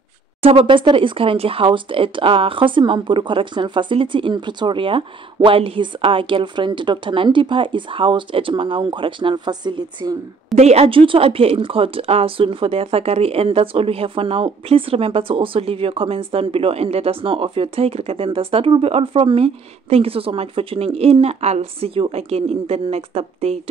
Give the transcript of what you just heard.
Thabo Bester is currently housed at Kgosi Mampuru Correctional Facility in Pretoria, while his girlfriend Dr. Nandipha is housed at Mangaung Correctional Facility. They are due to appear in court soon for their thuggery, and that's all we have for now. Please remember to also leave your comments down below and let us know of your take regarding this. That will be all from me. Thank you so much for tuning in. I'll see you again in the next update.